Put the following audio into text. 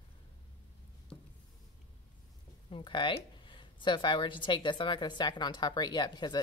Okay, so if I were to take this, I'm not going to stack it on top right yet because